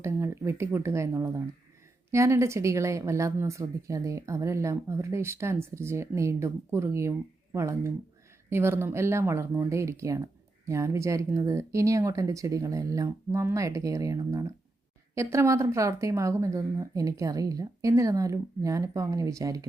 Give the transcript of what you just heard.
കൂട്ടങ്ങൾ വെട്ടിക്കൂട്ടുക എന്നുള്ളതാണ്. ഞാൻ എന്റെ ചെടികളെ വല്ലാതൊന്നും ശ്രദ്ധിക്കാതെ അവരെല്ലാം അവരുടെ ഇഷ്ടമനുസരിച്ച് നീണ്ടും കുറുകിയും വളഞ്ഞും നിവർന്നും എല്ലാം വളർന്നുകൊണ്ടേയിരിക്കുകയാണ്. ഞാൻ വിചാരിക്കുന്നത് ഇനി അങ്ങോട്ട് എന്റെ ചെടികളെല്ലാം നന്നായിട്ട് കെയർ ചെയ്യണമെന്നാണ്. എത്രമാത്രം പ്രാവർത്തികമാകുമെന്നൊന്ന് എനിക്കറിയില്ല. എന്നിരുന്നാലും ഞാനിപ്പോൾ അങ്ങനെ വിചാരിക്കുന്നു.